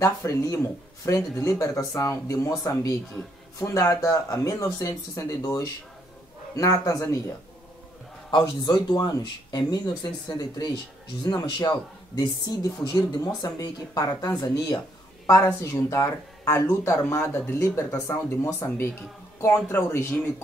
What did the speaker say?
Da Frelimo, Frente de Libertação de Moçambique, fundada em 1962 na Tanzânia. Aos 18 anos, em 1963, Josina Machel decide fugir de Moçambique para a Tanzânia para se juntar à luta armada de libertação de Moçambique contra o regime.